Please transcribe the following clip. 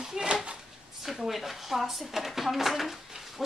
Here, let's take away the plastic that it comes in.